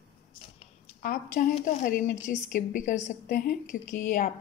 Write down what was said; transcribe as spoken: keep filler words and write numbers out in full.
आप चाहें तो हरी मिर्ची स्किप भी कर सकते हैं, क्योंकि ये आप।